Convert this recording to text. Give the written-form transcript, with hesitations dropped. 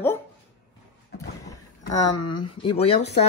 Y voy a usar